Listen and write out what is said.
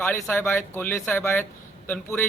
काळे साहेब आहेत, कोल्हे साहेब आहेत, तनपुरे.